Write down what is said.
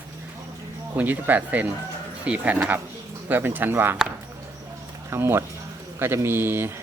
คูณ28 เซน4แผ่นนะครับ เพื่อเป็นชั้นวาง ทั้งหมดก็จะมี